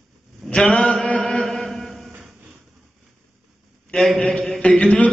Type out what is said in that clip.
Jana.